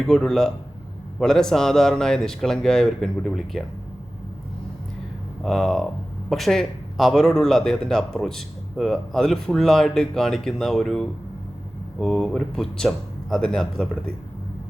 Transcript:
കോഴിക്കോടുള്ള വളരെ സാധാരണയായ നിഷ്കളങ്കയായ ഒരു പെൺകുട്ടി വിളിക്കുകയാണ്. പക്ഷേ അവരോടുള്ള അദ്ദേഹത്തിന്റെ അപ്രോച്ച്, അതിൽ ഫുള്ളായിട്ട് കാണിക്കുന്ന ഒരു പുച്ഛം അതെന്നെ അത്ഭുതപ്പെടുത്തി.